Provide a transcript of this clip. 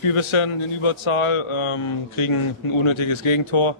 Spiel bisschen in Überzahl, kriegen ein unnötiges Gegentor.